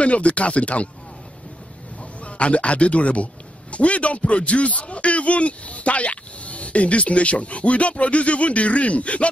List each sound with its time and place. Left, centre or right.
0.0 s speech: left
2.2 s speech: left